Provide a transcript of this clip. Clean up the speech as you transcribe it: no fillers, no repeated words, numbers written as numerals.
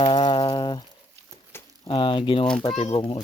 Ginawang patibong.